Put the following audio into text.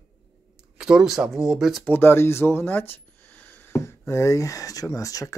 Ktorú sa vôbec podarí zohnať. Hej, čo nás čaká?